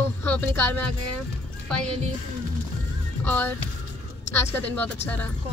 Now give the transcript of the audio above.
हम अपनी कार में आ गए हैं फाइनली, और आज का दिन बहुत अच्छा रहा।